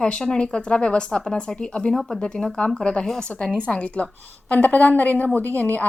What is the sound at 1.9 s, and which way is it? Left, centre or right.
A woman's voice, centre.